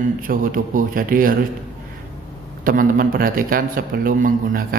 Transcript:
suhu tubuh. Jadi harus teman-teman perhatikan sebelum menggunakan.